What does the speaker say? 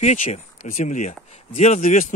Печи в земле делать две.